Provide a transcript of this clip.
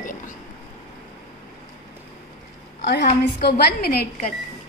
देना और हम इसको 1 मिनट कर देंगे।